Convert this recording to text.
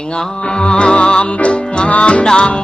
งาม งามดัง